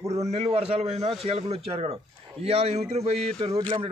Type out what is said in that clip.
ఇప్పుడు 2 నెలలు వర్షాలు పోయినా చీలకలు వచ్చారు కూడా. ఇవాళ యువతలు పోయి ఇట్లా రోడ్లు.